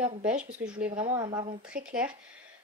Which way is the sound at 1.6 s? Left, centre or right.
Centre.